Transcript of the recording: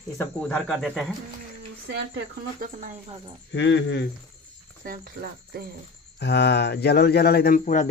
ये सबको उधर कर देते हैं। सेंट एखनो तक नहीं भागा। सेंट लगते हैं। हाँ, जलल जलल एकदम पूरा।